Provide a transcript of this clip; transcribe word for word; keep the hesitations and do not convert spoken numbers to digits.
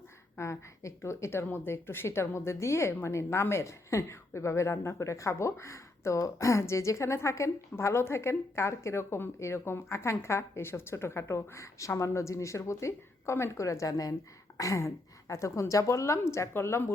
একটু এটার মধ্যে একটু সেটার মধ্যে দিয়ে মানে নামের ওইভাবে রান্না করে খাবো। তো যে যেখানে থাকেন ভালো থাকেন। কার কীরকম এরকম আকাঙ্ক্ষা এইসব ছোটোখাটো সামান্য জিনিসের প্রতি কমেন্ট করে জানেন। এতক্ষণ যা বললাম যা করলাম।